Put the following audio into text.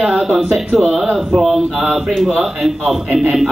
Conceptual from framework and of